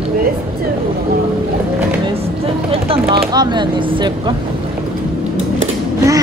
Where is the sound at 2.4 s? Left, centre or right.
Centre.